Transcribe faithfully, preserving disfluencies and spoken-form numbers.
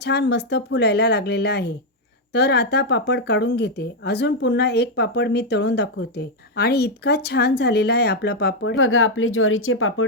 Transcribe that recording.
छान मस्त फुलायला लागलेला आहे. तर आता पापड काढून घेते. अजून पुन्हा एक पापड मी तळून दाखवते आणि इतका छान झालेला आहे आपला पापड. बघा, आपले ज्वारीचे पापड.